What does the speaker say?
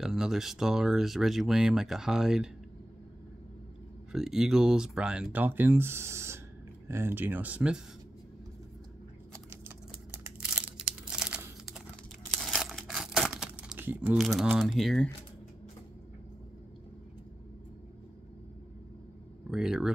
Got another stars, Reggie Wayne, Micah Hyde. For the Eagles, Brian Dawkins and Geno Smith. Keep moving on here. Rated.